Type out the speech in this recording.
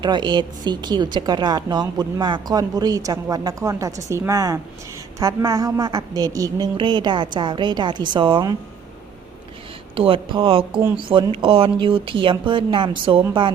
ร้อยเอ็ด สีคิ้ว จักราช หนองบุญมาก ครบุรี จังหวัดนครราชสีมา ถัดมาเฮามาอัปเดตอีกหนึ่งเรดาร์จ้า เรดาร์ที่ 2 ตรวจพ้อกลุ่มฝนอ่อนอยู่ที่อำเภอน้ำโสม บ้าน